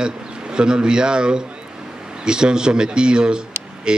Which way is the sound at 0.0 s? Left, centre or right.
Right.